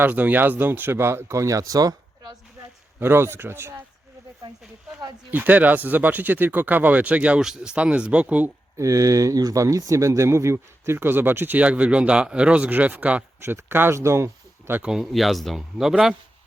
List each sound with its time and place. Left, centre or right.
0.0 s speech: right
3.0 s speech: right
5.3 s speech: right
7.3 s speech: centre
8.8 s speech: right
11.6 s speech: right
13.4 s speech: right
15.0 s speech: centre